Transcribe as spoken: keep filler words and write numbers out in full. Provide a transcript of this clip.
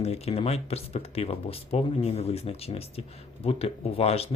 Які не мають перспектив або сповнені невизначеності, бути уважним.